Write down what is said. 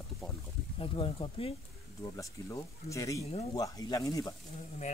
Satu pohon kopi. Satu pohon kopi. 12 kilo ceri buah hilang ini, Pak.